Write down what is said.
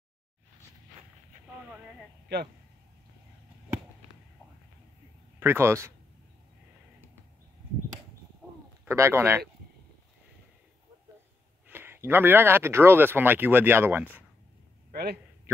Go. Pretty close. Put it back on there. Remember, you're not going to have to drill this one like you would the other ones. Ready?